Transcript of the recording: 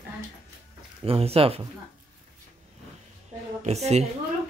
No se zafa. No. Pero pues sí. Seguro.